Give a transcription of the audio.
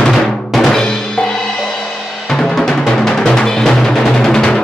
(no speech)